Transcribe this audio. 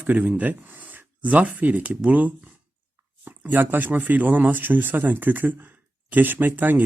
Görevinde zarf fiili ki bunu yaklaşma fiili olamaz çünkü zaten kökü geçmekten geliyor.